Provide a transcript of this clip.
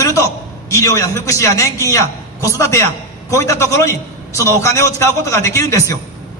ると、医療や福祉や年金や子育てやこういったところにそのお金を使うことができるんですよ。